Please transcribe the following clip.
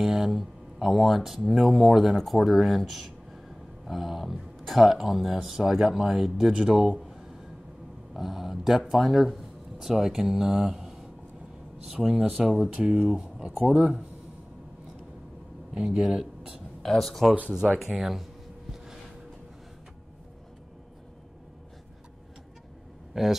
And I want no more than a quarter inch cut on this. So I got my digital Depthfinder, so I can swing this over to a quarter and get it as close as I can. And as